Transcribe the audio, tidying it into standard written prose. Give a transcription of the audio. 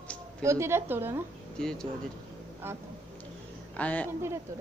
Ou diretora, né? Diretora. Ah, tá. É diretora.